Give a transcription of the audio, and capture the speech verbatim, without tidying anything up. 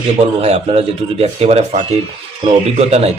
বলবো ভাই, আপনারা যেহেতু যদি একেবারে পাখির কোনো অভিজ্ঞতা নাই।